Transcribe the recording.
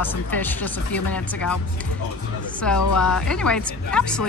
Some fish just a few minutes ago. So anyway, it's absolutely